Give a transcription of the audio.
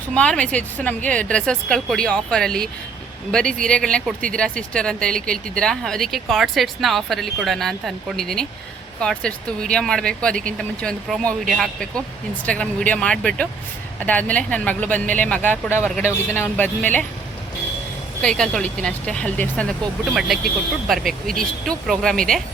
ಸುಮಾರು ಮೆಸೇಜಸ್ ನಮಗೆ ಡ್ರೆಸ್ಸಸ್ಗಳು ಕೊಡಿ ಆಫರಲ್ಲಿ, ಬರೀ ಸೀರೆಗಳನ್ನೇ ಕೊಡ್ತಿದ್ದೀರಾ ಸಿಸ್ಟರ್ ಅಂತ ಹೇಳಿ ಕೇಳ್ತಿದ್ದೀರಾ. ಅದಕ್ಕೆ ಕಾರ್ಡ್ ಸೆಟ್ಸ್ನ ಆಫರಲ್ಲಿ ಕೊಡೋಣ ಅಂತ ಅಂದ್ಕೊಂಡಿದ್ದೀನಿ. ಕಾರ್ಡ್ ಸೆಟ್ಸ್ದು ವೀಡಿಯೋ ಮಾಡಬೇಕು, ಅದಕ್ಕಿಂತ ಮುಂಚೆ ಒಂದು ಪ್ರೋಮೋ ವೀಡಿಯೋ ಹಾಕಬೇಕು, ಇನ್ಸ್ಟಾಗ್ರಾಮ್ ವೀಡಿಯೋ ಮಾಡಿಬಿಟ್ಟು ಅದಾದಮೇಲೆ ನನ್ನ ಮಗಳು ಬಂದಮೇಲೆ, ಮಗ ಕೂಡ ಹೊರಗಡೆ ಹೋಗಿದ್ದಾನೆ, ಅವ್ನು ಬಂದಮೇಲೆ ಕೈಕಾಲು ತೊಳಿತೀನಿ ಅಷ್ಟೇ. ಅಲ್ಲಿ ದೇವಸ್ಥಾನಕ್ಕೆ ಹೋಗ್ಬಿಟ್ಟು ಮಡ್ಲಕ್ಕಿ ಕೊಟ್ಬಿಟ್ಟು ಬರಬೇಕು. ಇದಿಷ್ಟು ಪ್ರೋಗ್ರಾಮ್ ಇದೆ.